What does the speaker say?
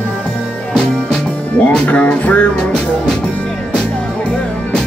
One kind favor for you.